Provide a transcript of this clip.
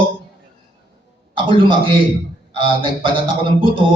Ako lumaki. Nagbanat ako ng buto.